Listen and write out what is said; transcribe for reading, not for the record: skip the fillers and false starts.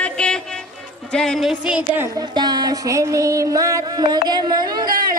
ಜನಿಸಿದಂತ Shani ಮಹಾತ್ಮಗೆ Mangala.